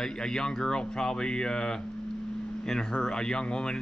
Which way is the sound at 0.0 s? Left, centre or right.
Centre.